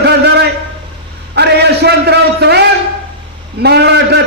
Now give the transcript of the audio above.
खासदार आहे. अरे यशवंतराव चव्हाण महाराष्ट्रात.